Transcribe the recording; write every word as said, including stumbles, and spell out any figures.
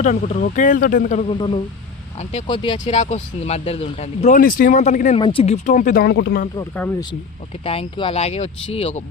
అనుకుంటారు, ఒకే ఏళ్ళతోటి ఎందుకు అనుకుంటావు నువ్వు? అంటే కొద్దిగా చిరాకు వస్తుంది మధ్యలో ఉంటుంది. బ్రో, నీ శ్రీమంతానికి నేను మంచి గిఫ్ట్ పంపిద్దాం అనుకుంటున్నాను అంటున్నాడు కామెంట్ చేసి. Okay, thank you. అలాగే వచ్చి ఒక.